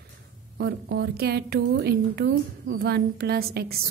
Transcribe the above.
और क्या है 2 into 1 plus x.